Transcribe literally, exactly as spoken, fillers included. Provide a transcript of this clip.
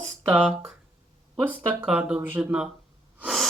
Ось так. Ось така довжина.